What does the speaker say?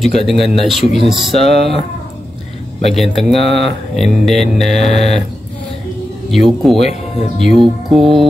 Juga dengan Nacho Insa bahagian tengah, and then Diogo. Diogo.